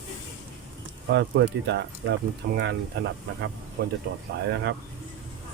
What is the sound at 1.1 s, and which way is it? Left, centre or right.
Speech, right.